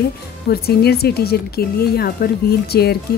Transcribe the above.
और senior citizen के लिए यहाँ पर व्हील चेयर की।